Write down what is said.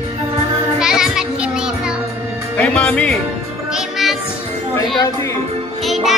Salamat kay Tito. Kay Mami. Kay Mami. Kay Daddy. Kay Daddy.